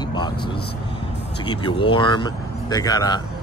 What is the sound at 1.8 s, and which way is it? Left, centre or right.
Speech, centre.